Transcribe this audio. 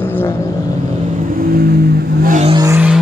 (no speech)